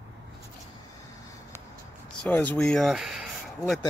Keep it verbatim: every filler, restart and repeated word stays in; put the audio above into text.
So as we uh, let that